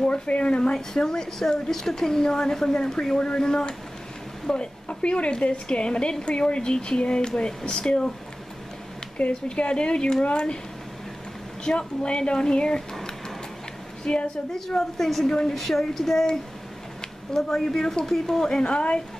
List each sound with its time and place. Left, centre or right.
0.3 s a woman's voice: left
0.7 s a woman's voice: centre
4.8 s a woman's voice: left
9.2 s a woman's voice: left
9.6 s a woman's voice: left
11.6 s a woman's voice: left
14.0 s a woman's voice: left
14.5 s speech: centre
17.4 s speech: centre
17.7 s a woman's voice: left
18.0 s speech: centre
18.6 s a woman's voice: left